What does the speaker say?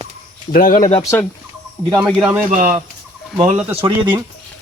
ড্রাগনের ব্যবসা গ্রামে গ্রামে বা মহল্লাতে ছড়িয়ে দিন।